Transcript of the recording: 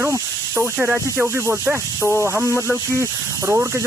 तो उसे रैची चेव भी बोलते हैं। तो हम मतलब कि रोड के जो